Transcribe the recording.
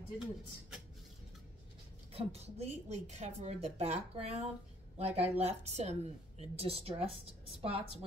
Didn't completely cover the background. Like I left some distressed spots.